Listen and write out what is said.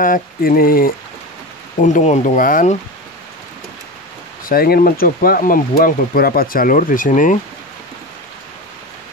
Ini untung-untungan. Saya ingin mencoba membuang beberapa jalur di sini.